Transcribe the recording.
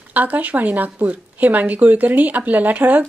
आकाशवाणी नागपूर. हेमांगी कुलकर्णी आपल्याला ठळक.